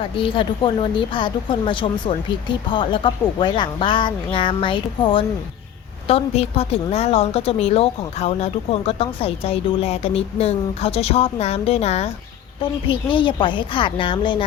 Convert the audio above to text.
วัสดีค่ะทุกคนวันนี้พาทุกคนมาชมสวนพริกที่เพาะแล้วก็ปลูกไว้หลังบ้าน งามไหมทุกคน ต้นพริกพอถึงหน้าร้อนก็จะมีโรคของเขานะ ทุกคนก็ต้องใส่ใจดูแลกันนิดนึง เขาจะชอบน้ำด้วยนะ ต้นพริกเนี่ยอย่าปล่อยให้ขาดน้ำเลยนะ